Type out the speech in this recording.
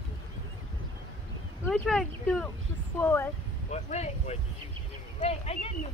Let me try to do it the slow way. What? Wait. Wait, did you didn't Wait, I did move.